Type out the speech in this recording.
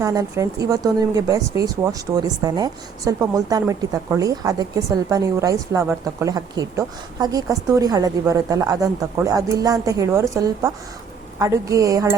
Channel friends, ಇವತ್ತೊಂದು ನಿಮಗೆ best face wash ತೋರಿಸ್ತೇನೆ. ಸ್ವಲ್ಪ ಮುಲ್ತಾನ್ ಮಿಟ್ಟಿ ತಕ್ಕೊಳ್ಳಿ, ಅದಕ್ಕೆ ಸ್ವಲ್ಪ ನೀವು ರೈಸ್ ಫ್ಲವರ್ ತಕ್ಕೊಳ್ಳಿ, ಅಕ್ಕಿ ಹಿಟ್ಟು, ಹಾಗೆ ಕಸ್ತೂರಿ ಹಳದಿ ಬರುತ್ತಲ್ಲ ಅದನ್ನು ತಕ್ಕೊಳ್ಳಿ. ಅದು ಇಲ್ಲ ಅಂತ ಹೇಳುವವರು ಸ್ವಲ್ಪ ಅಡುಗೆ.